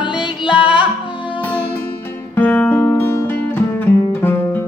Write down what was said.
Liên la.